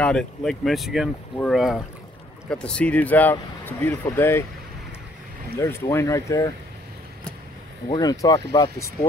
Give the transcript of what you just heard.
Out at Lake Michigan, we're got the Seadoos out. It's a beautiful day. And there's Dwayne right there. And we're going to talk about the sport.